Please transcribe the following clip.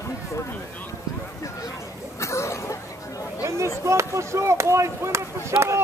Win this scrum for sure, boys. Win it for sure.